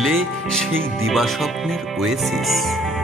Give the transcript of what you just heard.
সেই দিবাস্বপ্নের ওয়েসিস।